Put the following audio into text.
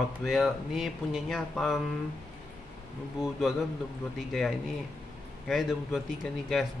Hot Wheels ini punyanya tahun 2022 2023 ya, ini kayak 2023 nih guys.